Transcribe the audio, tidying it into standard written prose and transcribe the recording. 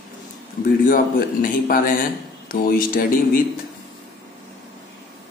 Video आप नहीं पा रहे हैं तो स्टडी विथ।